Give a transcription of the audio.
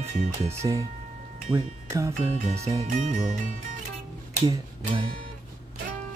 If you could say with confidence that you will get right.